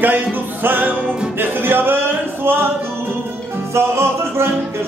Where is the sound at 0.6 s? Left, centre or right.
Right.